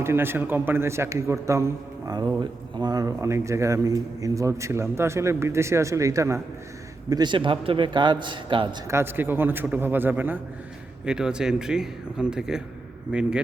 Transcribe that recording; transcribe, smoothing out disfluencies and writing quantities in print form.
Multinational কোম্পানিতে চাকরি করতাম, আরও আমার অনেক জায়গায় আমি ইনভলভ ছিলাম। তো আসলে বিদেশে আসলে এইটা না, বিদেশে ভাবতে হবে কাজ কাজ, কাজকে কখনো ছোটো ভাবা যাবে না। এটা হচ্ছে এন্ট্রি, ওখান থেকে মেইন গেট।